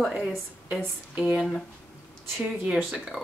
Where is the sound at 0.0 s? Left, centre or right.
Centre.